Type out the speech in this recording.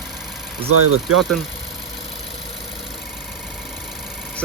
Зайвих п'ятин.